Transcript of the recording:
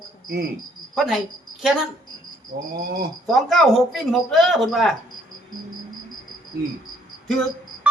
อืม เพิ่นให้แค่นั้น โอ้ 296 วิ่ง 6เด้อเพิ่นว่า อืม ถือ